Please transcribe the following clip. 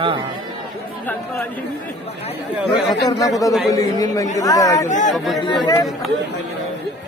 खतरनाक होता तो पहिले, इंडियन बँकेत होता कबड्डी.